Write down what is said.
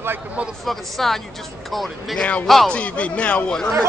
Like the motherfucking sign you just recorded, nigga. Now what TV? Now what?